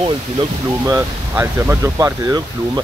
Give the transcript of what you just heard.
Molti log flume, anzi la maggior parte dei log flume,